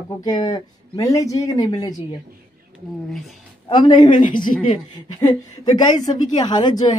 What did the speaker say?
आपको क्या मिलने चाहिए कि नहीं मिलने चाहिए? अब नहीं मिलने चाहिए। तो गाइस सभी की हालत जो है।